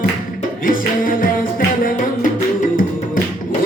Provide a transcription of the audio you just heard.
విశాల స్థలమందు.